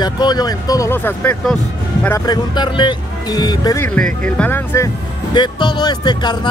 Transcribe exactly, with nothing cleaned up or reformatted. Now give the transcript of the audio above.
Quillacollo en todos los aspectos para preguntarle y pedirle el balance de todo este carnaval.